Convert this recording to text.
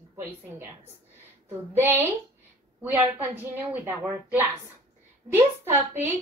Boys and girls. Today, we are continuing with our class. This topic